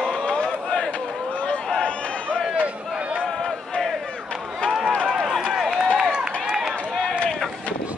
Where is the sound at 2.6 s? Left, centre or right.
Right.